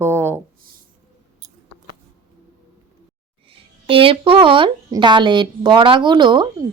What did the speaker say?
এরপর ডালের বড়াগুলো।